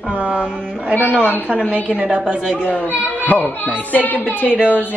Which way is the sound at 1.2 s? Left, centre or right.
Left.